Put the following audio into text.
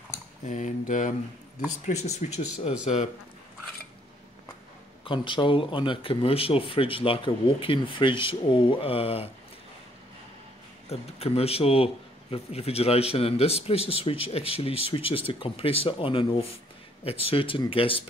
And this pressure switches as a control on a commercial fridge, like a walk-in fridge or a commercial refrigeration. And this pressure switch actually switches the compressor on and off at certain gas.